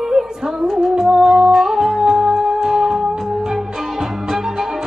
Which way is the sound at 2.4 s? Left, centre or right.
Centre.